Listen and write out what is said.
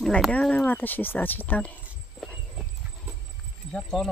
Lại đó mà ta chỉ sợ chỉ tao đi.